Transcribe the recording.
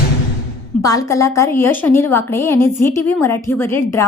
बालकलाकार यश अनिल वाकडे यांनी झी टीव्ही मराठीवरील.